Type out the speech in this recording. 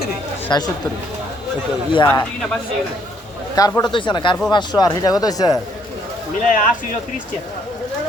60-70। ইয়া কার্পোটা তো হইছে না, কার্পো 500 আর হিটা কত হইছে? মিলাই 80 30 টাকা।